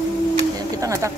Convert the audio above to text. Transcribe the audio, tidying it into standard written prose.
Ya, kita nggak takut.